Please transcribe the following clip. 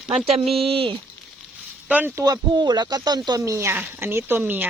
มันจะมี ต้นตัวผู้แล้วก็ต้นตัวเมีย อันนี้ตัวเมีย